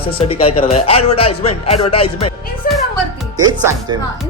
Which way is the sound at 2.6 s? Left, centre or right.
Left.